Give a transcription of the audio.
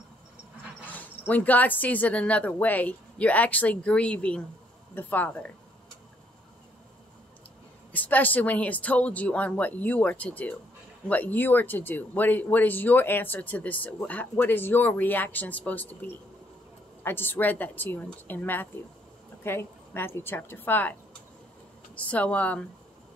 When God sees it another way, you're actually grieving the Father. Especially when he has told you on what you are to do. What you are to do. What is your answer to this? What is your reaction supposed to be? I just read that to you in Matthew. Okay? Matthew chapter 5. So,